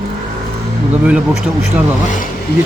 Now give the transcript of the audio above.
Burada böyle boşta uçlar da var.